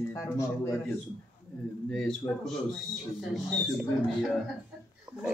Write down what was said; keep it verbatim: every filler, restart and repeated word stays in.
Хороший Молодец. У меня есть вопрос. Все время я.